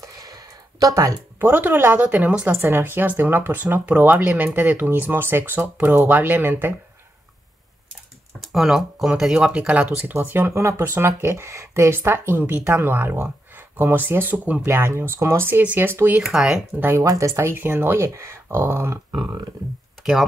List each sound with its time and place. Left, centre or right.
0.0 s a sound: right
1.4 s speech: right
8.4 s speech: centre; by 11.9 s right
11.9 s speech: right
14.7 s speech: right
16.2 s speech: centre
17.0 s speech: right
17.6 s speech: right
18.0 s speech: right